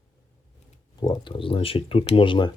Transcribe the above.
Плата. Значить, тут можна.